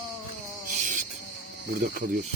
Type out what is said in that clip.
Şşt, burada kalıyorsun.